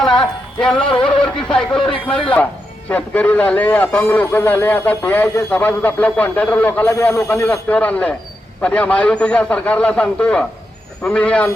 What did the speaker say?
यांना रोडवरती सायकलवर विकणारी शेतकरी झाले, अपंग लोक झाले, आता बीआयचे सभासद आपल्या कॉन्ट्रॅक्टर लोकांना बी या लोकांनी रस्त्यावर आणलंय. पण या महायुतीच्या सरकारला सांगतो, तुम्ही हे.